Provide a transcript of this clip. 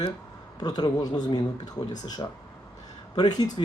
Про тривожну зміну в підході США. Перехід від